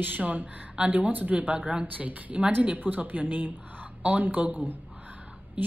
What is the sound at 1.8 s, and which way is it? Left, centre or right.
Speech, right.